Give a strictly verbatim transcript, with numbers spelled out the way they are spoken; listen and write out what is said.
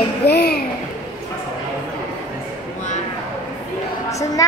There. Wow. So now.